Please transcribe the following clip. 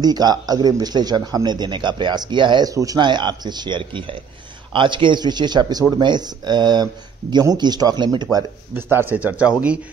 का अग्रिम विश्लेषण हमने देने का प्रयास किया है, सूचनाएं आपसे शेयर की है। आज के इस विशेष एपिसोड में गेहूं की स्टॉक लिमिट पर विस्तार से चर्चा होगी।